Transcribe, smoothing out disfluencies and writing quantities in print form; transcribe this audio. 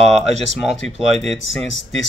I just multiplied it. Since this